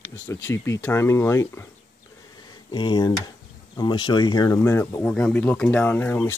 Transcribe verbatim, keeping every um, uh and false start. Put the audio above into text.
Just a cheapy timing light. And I'm gonna show you here in a minute, but we're gonna be looking down there. Let me